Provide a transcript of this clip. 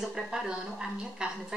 Eu preparando a minha carne. Vai